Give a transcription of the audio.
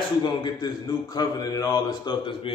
That's who gonna get this new covenant and all this stuff that's being